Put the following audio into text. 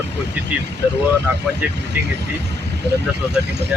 गोष्टीतील सर्व नागवांची एक मिटिंग घेतली करंजा सोसायटीमध्ये.